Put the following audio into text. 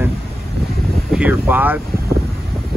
Pier 5.